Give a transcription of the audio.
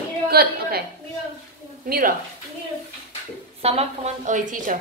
Good, okay. Mirror. Summer, come on. Oh, teacher.